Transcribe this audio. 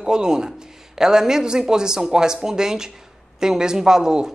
Coluna. Elementos em posição correspondente têm o mesmo valor.